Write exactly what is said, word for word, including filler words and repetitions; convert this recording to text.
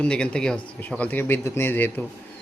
এখান থেকে হচ্ছে। সকাল থেকে বিদ্যুৎ নেই যেহেতু।